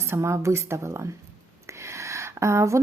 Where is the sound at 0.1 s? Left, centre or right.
Right.